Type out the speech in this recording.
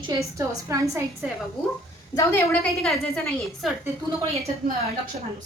Chest front साईडचं आहे बाबू. जाऊ दे, एवढं काही ते गरजेचं नाहीये. सर ते तू नको याच्यात लक्ष घालूस.